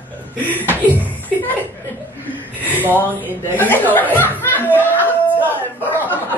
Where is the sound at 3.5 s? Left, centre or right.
Left.